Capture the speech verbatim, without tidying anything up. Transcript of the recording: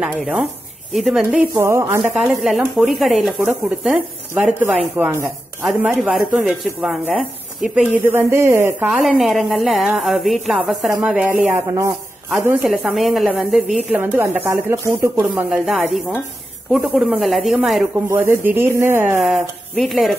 ஆயிடும். இது வந்து இப்போ அந்த காலத்துல எல்லாம் பொறி கடையில கூட கொடுத்து வறுத்து வாங்கிக்குவாங்க. அது மாதிரி வறுத்தும் வச்சுக்குவாங்க. இப்ப இது வந்து கால நேரங்கள்ல வீட்டுல அவசரமா வேலையாகணும். அதுவும் சில சமயங்கள்ல வந்து வீட்டுல வந்து அந்த காலத்துல கூட்டு குடும்பங்கள் தான் அதிகம். கூட்டு குடும்பங்கள் அதிகமா இருக்கும்போது திடீர்னு வீட்டுல இருக்க